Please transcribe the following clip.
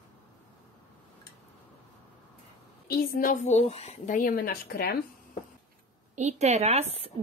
I znowu dajemy nasz krem. I teraz